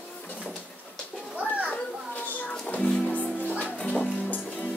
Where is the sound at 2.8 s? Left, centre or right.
Centre.